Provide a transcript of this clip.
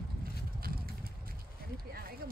អានេះពីអាអីក៏។